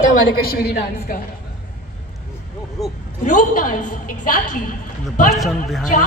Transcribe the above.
हमारे कश्मीरी डांस का? Roof dance, exactly. The person behind.